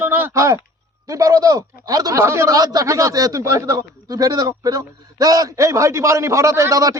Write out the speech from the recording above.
হ্যাঁ, তুমি পারবো তো? আর তুমি ফাটিয়ে দাও। আচ্ছা ঠিক আছে, তুমি ফাটিয়ে দেখো, তুমি ফেটে দেখো, ফেটে দেখো। দেখ, এই ভাইটি পারেনি ফাটাতে, এই দাদা।